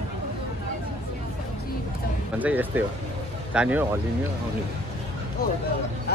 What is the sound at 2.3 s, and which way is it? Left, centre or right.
Speech, centre.